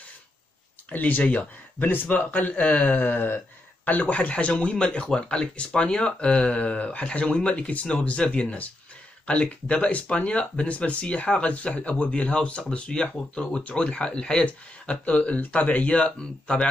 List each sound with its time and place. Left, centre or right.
0.8 s a man's voice: left
1.9 s a man's voice: left
10.4 s speech: centre